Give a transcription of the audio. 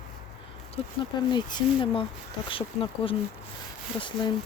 Тут, напевне, і цін нема, так, щоб на кожну рослинку.